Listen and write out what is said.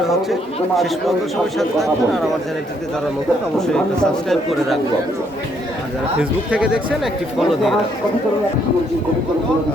হচ্ছে। শেষ পর্যন্ত সবাই সাথে থাকবেন। আর আমার চ্যানেলটিতে যারা নতুন অবশ্যই একটা সাবস্ক্রাইব করে রাখবেন, আর যারা ফেসবুক থেকে দেখছেন একটি ফলো দিয়ে রাখবেন।